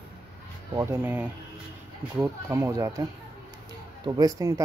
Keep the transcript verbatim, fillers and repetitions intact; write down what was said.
पौधे में ग्रोथ कम हो जाते हैं। तो बेस्ट थिंग।